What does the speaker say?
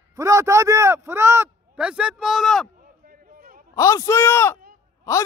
Fırat hadi. Fırat. Pes etme oğlum. Al suyu. Hadi.